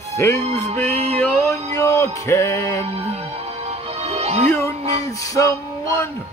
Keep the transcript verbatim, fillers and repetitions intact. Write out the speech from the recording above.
Things beyond your ken. You need someone.